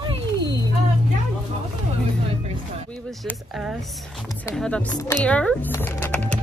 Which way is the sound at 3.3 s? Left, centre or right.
Centre.